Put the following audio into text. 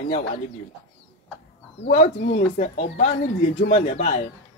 Anya wale bio. Woatumi hunu sɛ ɔbaa no de adwuma na ɛbaeɛ.